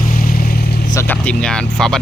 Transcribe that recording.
สังกัดทีมงานฟ้าบัน